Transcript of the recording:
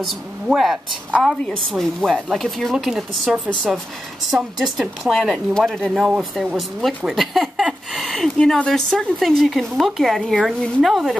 Wet, obviously wet. Like if you're looking at the surface of some distant planet and you wanted to know if there was liquid. You know, there's certain things you can look at here and you know that it